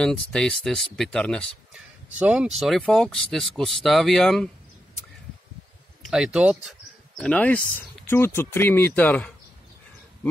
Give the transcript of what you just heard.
Taste this bitterness. So, sorry folks, this Gustavia, I thought a nice 2 to 3 meter.